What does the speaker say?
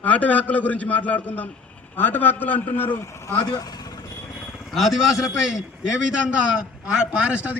అటవీ హక్కుల గురించి మాట్లాడుకుందాం. అటవీ హక్కులు అంటున్నారు. ఆదివాసులపై ఏ విధంగా ఫారెస్ట్.